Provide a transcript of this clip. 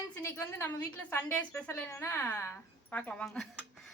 இன்னைக்கு வந்து நம்ம வீட்டில் சண்டே ஸ்பெஷல் என்னன்னா பார்க்கலாம் வாங்க.